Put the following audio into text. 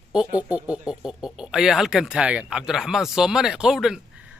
Ayaa halkan taagan Cabdiraxmaan Soomane Qowdhan.